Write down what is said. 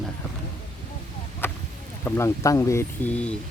นะครับ กำลังตั้งเวที